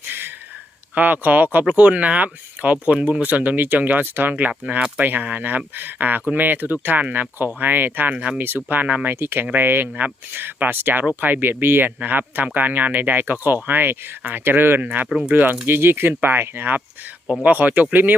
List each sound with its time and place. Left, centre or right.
0.9 s speech: right
8.1 s speech: centre
8.4 s speech: right